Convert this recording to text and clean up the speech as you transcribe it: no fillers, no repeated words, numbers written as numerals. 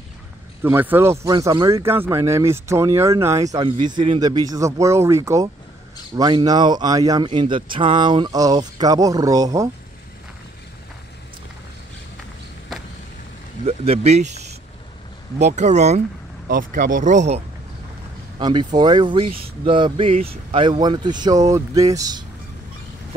To my fellow friends Americans, my name is Tony Arnaiz. I'm visiting the beaches of Puerto Rico. Right now I am in the town of Cabo Rojo. The beach Boquerón of Cabo Rojo. And before I reach the beach, I wanted to show this.